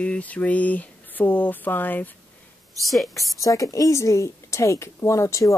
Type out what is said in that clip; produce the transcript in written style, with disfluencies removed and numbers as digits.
3, 4, 5, 6. So I can easily take one or two